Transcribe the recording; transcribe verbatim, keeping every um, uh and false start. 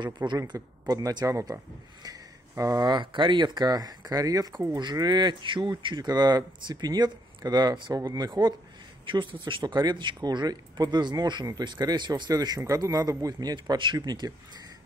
Уже пружинка поднатянута. А, каретка. Каретка уже чуть-чуть, когда цепи нет, когда в свободный ход, чувствуется, что кареточка уже подизношена. То есть, скорее всего, в следующем году надо будет менять подшипники.